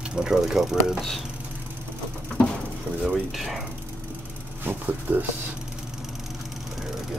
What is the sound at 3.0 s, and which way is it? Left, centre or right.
Speech, centre.